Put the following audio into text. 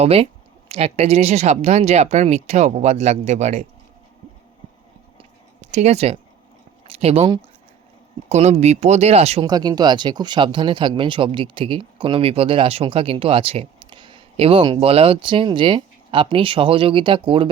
তবে একটা জিনিসে সাবধান যে আপনার মিথ্যা অপবাদ লাগতে পারে, ঠিক আছে? এবং কোনো বিপদের আশঙ্কা কিন্তু আছে, খুব সাবধানে থাকবেন সব দিক থেকেই, কোনো বিপদের আশঙ্কা কিন্তু আছে। এবং বলা হচ্ছে যে আপনি সহযোগিতা করবেন।